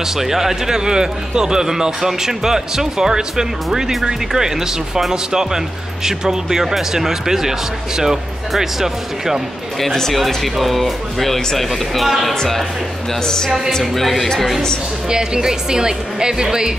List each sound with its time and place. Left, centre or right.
0.0 s speech: centre
9.8 s speech: centre
13.1 s speech: centre
15.0 s speech: centre